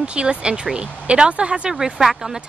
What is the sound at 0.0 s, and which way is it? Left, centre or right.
Speech, right.